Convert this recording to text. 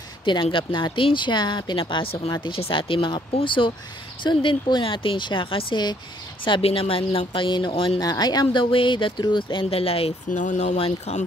Tinanggap natin siya, pinapasok natin siya sa ating mga puso. Sundin po natin siya kasi sabi naman ng Panginoon na, "I am the way, the truth, and the life. No one come